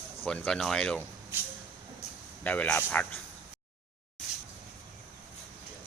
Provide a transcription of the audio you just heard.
คนก็น้อยลง ได้เวลาพัก